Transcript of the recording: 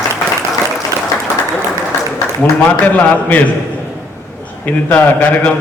ಮುನ್ ಮಾತೆರ್ಲ ಆತ್ಮೀಯರು. ಇನ್ನಿತ ಕಾರ್ಯಕ್ರಮ.